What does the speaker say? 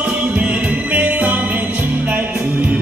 一暝、两暝、三暝，起来。